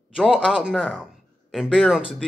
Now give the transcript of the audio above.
Draw out now, and bear unto thee.